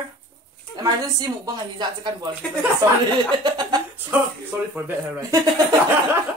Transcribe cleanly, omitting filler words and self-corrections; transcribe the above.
Emergency mukbang ahi jeh chu kan bol. Sorry. Sorry for bad handwriting.